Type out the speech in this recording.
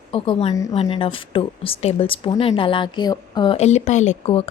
ఒక 1, 1.5, 2 table spoon. And అలాగే ఎల్లిపాయలు ఎక్కువ.